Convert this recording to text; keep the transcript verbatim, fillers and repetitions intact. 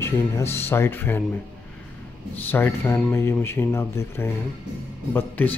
Machine है side fan में। Side fan में ये मशीन आप देख रहे हैं बत्तीस।